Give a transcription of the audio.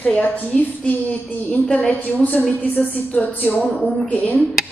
Kreativ die Internet-User mit dieser Situation umgehen.